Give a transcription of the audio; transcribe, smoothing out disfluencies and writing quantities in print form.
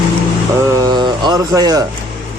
Arkaya.